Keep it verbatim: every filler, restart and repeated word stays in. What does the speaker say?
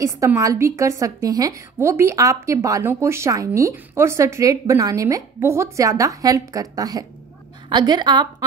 इस्तेमाल भी कर सकते हैं, वो भी आपके बालों को शाइनी और स्ट्रेट बनाने में बहुत ज़्यादा हेल्प करता है। अगर आप।